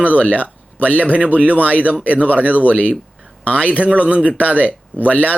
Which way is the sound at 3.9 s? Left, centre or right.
Right.